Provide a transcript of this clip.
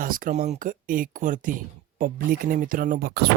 तास क्रमांक 1वरती पब्लिकने मित्रांनो बकासूर.